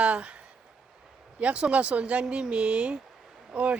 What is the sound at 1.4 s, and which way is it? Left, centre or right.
Speech, right.